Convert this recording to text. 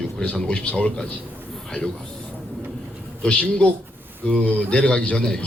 그래서 한 54홀까지 하려고 합니다. 또 심곡 내려가기 전에.